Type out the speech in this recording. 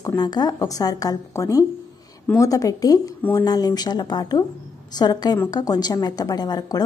వేసుకున్నాక ఒకసారి కలుపుకొని మూత పెట్టి 3-4 నిమిషాల పాటు సొరకాయ ముక్క కొంచెం మెత్తబడే వరకు కూడా.